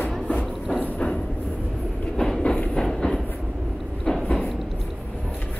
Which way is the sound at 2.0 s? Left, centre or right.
Centre.